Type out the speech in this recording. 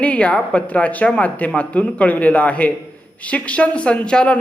या पत्राच्या माध्यमातून कळविलेलं आहे. शिक्षण संचालन.